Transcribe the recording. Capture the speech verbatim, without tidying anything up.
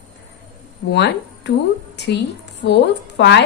One, two, three, four, five.